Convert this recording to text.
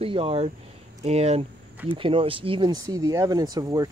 The yard, and you can even see the evidence of where